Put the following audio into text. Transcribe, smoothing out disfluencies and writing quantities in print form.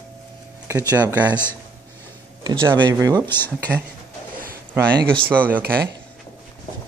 Good job, guys. Good job, Avery. Whoops. Okay. Ryan, go slowly, okay?